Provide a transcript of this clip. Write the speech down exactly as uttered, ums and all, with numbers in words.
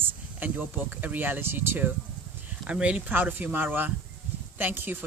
And your book a reality too. I'm really proud of you, Marwa. Thank you for